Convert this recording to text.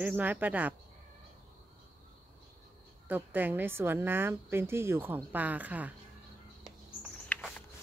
เป็นไม้ประดับ ตกแต่งในสวนน้ำเป็นที่อยู่ของปลาค่ะ